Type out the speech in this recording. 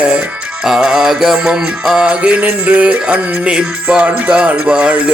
ஆகமம் ஆகி நின்று அன்னிப்பான் தாழ் வாழ்க.